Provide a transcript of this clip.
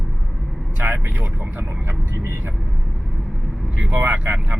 ใช้ประโยชน์ของถนนครับที่มีครับ คือเพราะว่าการทำ